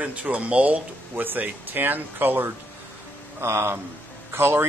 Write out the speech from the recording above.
Into a mold with a tan colored coloring.